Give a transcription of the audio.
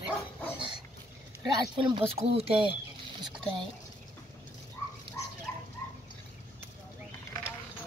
راحت فين البسكوتة؟ بسكوتة اهي.